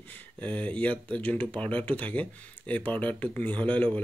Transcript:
ইয়াত যোনটো পাউডাৰটো থাকে, এই পাউডাৰটোত মিহলাই ল'ব।